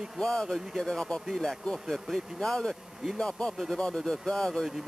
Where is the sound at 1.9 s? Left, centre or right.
Centre.